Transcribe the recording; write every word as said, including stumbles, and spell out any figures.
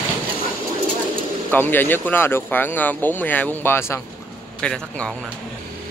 Cộng dài nhất của nó là được khoảng bốn mươi hai bốn mươi ba xăng. Cây này thắt ngọn nè.